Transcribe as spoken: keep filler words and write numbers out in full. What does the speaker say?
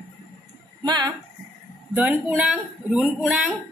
માં ધન પૂર્ણાંક, ઋણ પૂર્ણાંક.